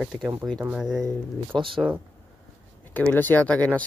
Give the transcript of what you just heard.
Este queda un poquito más de coso. Es que velocidad de ataque no.